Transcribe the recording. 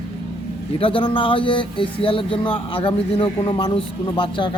এটা যেন না হয় যে এই শিয়ালের জন্য আগামী দিনেও কোনো মানুষ, কোনো বাচ্চা।